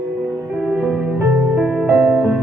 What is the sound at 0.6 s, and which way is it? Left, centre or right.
Music, right.